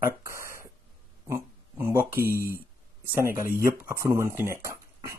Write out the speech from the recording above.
Ak mbokki sénégalais yépp ak fu nu mënti nekk.